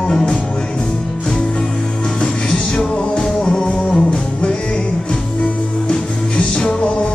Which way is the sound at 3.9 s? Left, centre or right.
Left.